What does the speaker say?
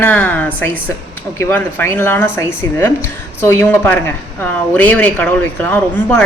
Size ஓகேவா? அந்த ஃபைனலான size இது. ஸோ இவங்க பாருங்கள், ஒரே ஒரே கடவுள் வைக்கலாம். ரொம்ப.